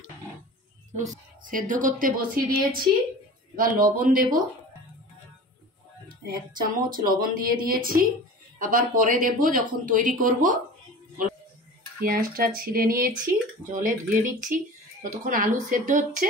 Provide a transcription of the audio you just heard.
তো সেদ্ধ করতে বসিয়ে দিয়েছি। এবার লবণ দেব, 1 চামচ লবণ দিয়ে দিয়েছি। আবার পরে দেব যখন তৈরি করব। পেঁয়াজটা ছিলে নিয়েছি, জলে ধুয়ে নিচ্ছি ততক্ষণ আলু সেদ্ধ হচ্ছে।